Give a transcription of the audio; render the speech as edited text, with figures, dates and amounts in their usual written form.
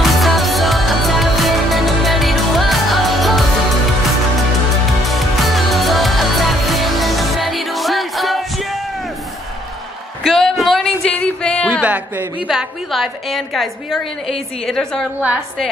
Good morning, JD fam. We back, baby. We back, we live, and guys, we are in AZ. It is our last day.